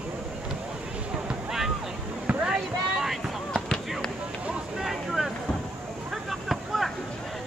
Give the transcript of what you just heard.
Where are you, Ben? Most dangerous. Pick up the flick.